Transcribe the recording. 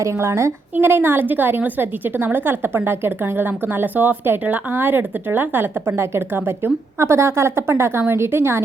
കാര്യങ്ങളാണ്. ഇങ്ങനെ ഈ നാലഞ്ച് കാര്യങ്ങൾ ശ്രദ്ധിച്ചിട്ട് നമ്മൾ കലത്തപ്പം ഉണ്ടാക്കിയെടുക്കുകയാണെങ്കിൽ നമുക്ക് നല്ല സോഫ്റ്റ് ആയിട്ടുള്ള ആരെടുത്തിട്ടുള്ള കലത്തപ്പം ഉണ്ടാക്കിയെടുക്കാൻ പറ്റും. അപ്പോൾ അത് ആ കലത്തപ്പം ഉണ്ടാക്കാൻ വേണ്ടിയിട്ട് ഞാൻ